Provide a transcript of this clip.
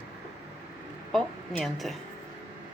O niente.